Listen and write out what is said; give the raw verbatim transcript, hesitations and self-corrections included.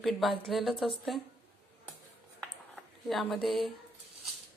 पीठ भाजलेलंच असते. यामध्ये.